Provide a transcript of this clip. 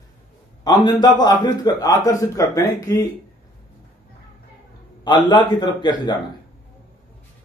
आम जनता को आकर्षित करते हैं कि अल्लाह की तरफ कैसे जाना है।